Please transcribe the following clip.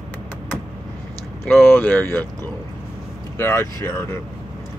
Oh, there you go. There, I shared it.